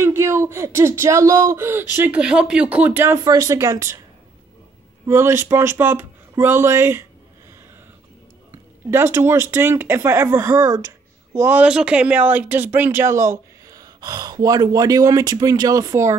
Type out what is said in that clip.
You this Jello so it could help you cool down for a second. Really, SpongeBob? Really? That's the worst thing if I ever heard. Well, that's okay, man. Like, just bring Jello. What do you want me to bring Jello for?